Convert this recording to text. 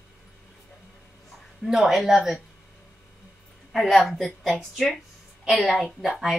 No, I love it. I love the texture. I like the